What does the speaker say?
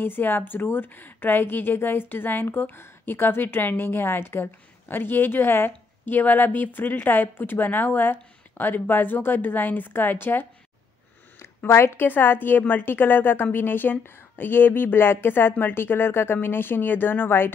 इसे आप ज़रूर ट्राई कीजिएगा इस डिज़ाइन को, ये काफ़ी ट्रेंडिंग है आजकल। और ये जो है ये वाला भी फ्रिल टाइप कुछ बना हुआ है और बाजुओं का डिज़ाइन इसका अच्छा है। वाइट के साथ ये मल्टी कलर का कम्बिनेशन, ये भी ब्लैक के साथ मल्टी कलर का कम्बिनेशन, ये दोनों वाइट।